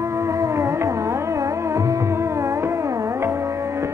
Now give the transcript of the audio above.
(no speech)